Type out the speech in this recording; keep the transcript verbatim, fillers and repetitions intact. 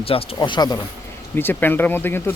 Just অসাধারণ। নিচে প্যান্টটার মধ্যে কিন্তু।